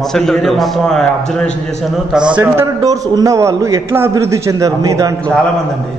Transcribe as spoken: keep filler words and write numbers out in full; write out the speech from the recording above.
Area మొత్తం observation చేశాను. తర్వాత సెంటర్ డోర్స్ ఉన్న వాళ్ళు ఎట్లా అభివృద్ధి చెందారు మీ దాంట్లో? చాలా మంది అండి.